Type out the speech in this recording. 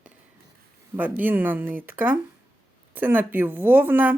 Бобінна нитка. Це напіввовна.